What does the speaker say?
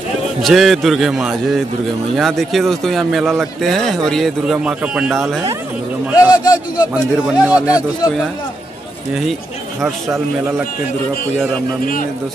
जय दुर्गे माँ, जय दुर्गे माँ। यहाँ देखिए दोस्तों, यहाँ मेला लगते हैं और ये दुर्गा माँ का पंडाल है, दुर्गा माँ का मंदिर बनने वाले हैं दोस्तों। यहाँ यही हर साल मेला लगते हैं दुर्गा पूजा रामनवमी में। दोस्तों।